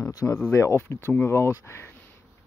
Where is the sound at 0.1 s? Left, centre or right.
Left.